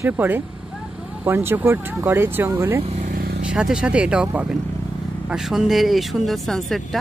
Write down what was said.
পরে পঞ্চকোট গড়ের জঙ্গলে সাথে সাথে এটাও পাবেন। আর সন্ধ্যের এই সুন্দর সানসেটটা।